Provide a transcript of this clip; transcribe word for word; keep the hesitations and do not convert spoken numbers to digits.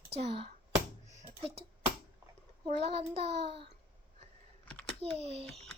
자, 화이트 올라간다. 예.